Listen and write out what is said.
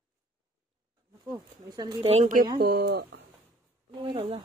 Ako, may 1,000 Thank you po. Meron na.